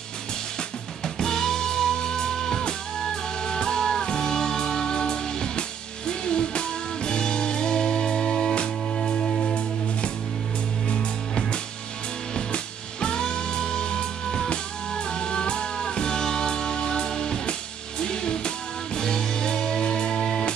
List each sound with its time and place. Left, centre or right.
0.6 s music: centre
10.9 s music: left